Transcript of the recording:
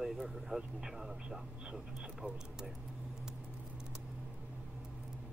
Later, her husband shot himself, supposedly.